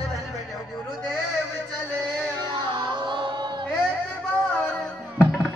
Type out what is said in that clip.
बैठे हो, गुरुदेव चले आओ एक बार।